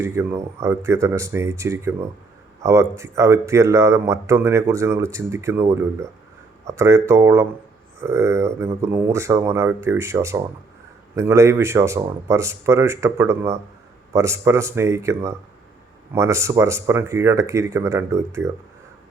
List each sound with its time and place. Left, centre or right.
0.0 s speech: centre